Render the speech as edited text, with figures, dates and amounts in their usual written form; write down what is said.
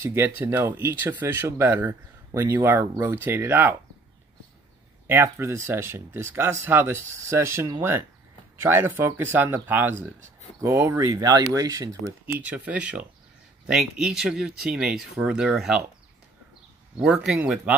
To get to know each official better when you are rotated out. After the session, discuss how the session went. Try to focus on the positives. Go over evaluations with each official. Thank each of your teammates for their help. Working with